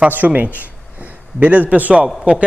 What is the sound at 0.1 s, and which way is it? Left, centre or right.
A man's voice, right.